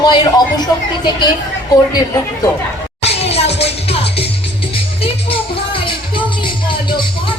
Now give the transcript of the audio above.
সময়ের অপশক্তি থেকে করবে মুক্ত। পহেলা বৈশাখ। দীপু ভাই, তুমি বলো।